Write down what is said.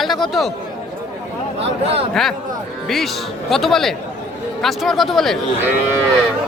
লালটা কত? হ্যাঁ, 20। কত বলে কাস্টমার? কত বলে?